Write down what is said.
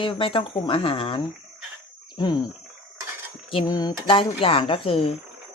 ไม่ต้องคุมอาหาร กินได้ทุกอย่างก็คือ